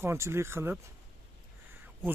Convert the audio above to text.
Dehqonchilik qilib.